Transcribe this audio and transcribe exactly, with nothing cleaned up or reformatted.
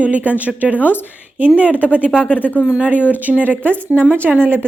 Newly constructed house. இந்த இடத்த பற்றி பார்க்குறதுக்கு முன்னாடி ஒரு சின்ன ரெக்வஸ்ட். நம்ம சேனலை இப்போ.